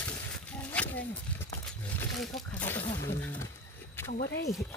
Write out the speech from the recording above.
งามเลยนี่ ไข่ขาวๆ ไปหอดพุ่น เอาบ่ได้